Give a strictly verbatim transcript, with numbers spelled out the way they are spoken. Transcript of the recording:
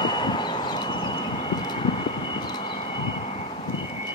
(no speech)